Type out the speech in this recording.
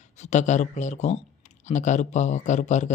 சுத்த கருப்பில் இருக்கும். அந்த கருப்பாக இருக்கிற.